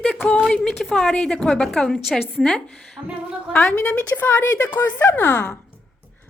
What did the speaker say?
De koy. Mickey fareyi de koy bakalım içerisine. Ama bunu koy. Almina, Mickey fareyi de koysana.